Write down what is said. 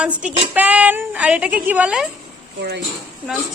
Non-sticky pan, আর এটাকে কি বলে? কড়াই।